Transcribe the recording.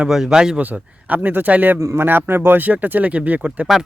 বয়স 22 বছর। আপনি তো চাইলে মানে আপনার বয়সী একটা ছেলেকে বিয়ে করতে পারতেন।